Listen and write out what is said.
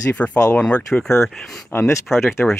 For follow-on work to occur. On this project, there were